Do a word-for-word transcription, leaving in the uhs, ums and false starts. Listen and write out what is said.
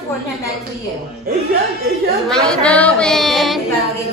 Came back to you. It's your, it's your What you doing?